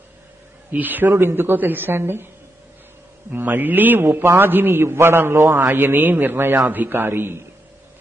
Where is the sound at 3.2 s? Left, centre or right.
Right.